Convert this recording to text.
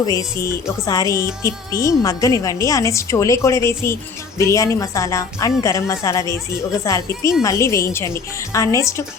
వేసి ఒకసారి తిప్పి మగ్గనివ్వండి. ఆ నెక్స్ట్ చోలే కూడా వేసి బిర్యానీ మసాలా అండ్ గరం మసాలా వేసి ఒకసారి తిప్పి మళ్ళీ వేయించండి. ఆ నెక్స్ట్.